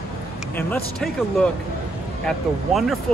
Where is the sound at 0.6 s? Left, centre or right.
Centre.